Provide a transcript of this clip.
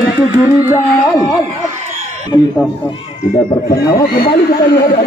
Itu Rizal. Kita tidak berpengaruh. Kembali kita lihat.